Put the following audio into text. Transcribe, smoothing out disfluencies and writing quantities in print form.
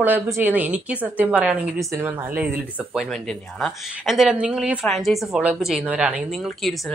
Follow up ചെയ്യുന്ന എനിക്ക് സത്യം പറയുകയാണെങ്കിൽ ഈ സിനിമ നല്ല രീതിയിൽ ഡിസപ്പോയിൻമെൻറ്റ് തന്നെയാണ്. എന്തായാലും നിങ്ങൾ ഈ franchise follow up ചെയ്യുന്നവരാണെങ്കിൽ നിങ്ങൾക്ക് ഈ ഒരു സിനിമ